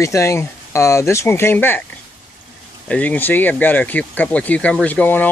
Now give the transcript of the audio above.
Everything. This one came back. As you can see, I've got a couple of cucumbers going on.